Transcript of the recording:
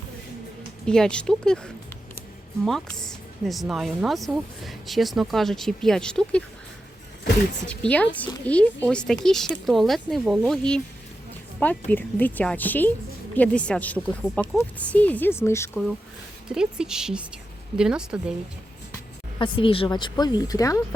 5 штук їх. Макс, не знаю назву, чесно кажучи, 5 штук їх 35. І ось такий ще туалетний вологий папір дитячий, 50 штук їх в упаковці зі знижкою 36,99. Освіжувач повітря.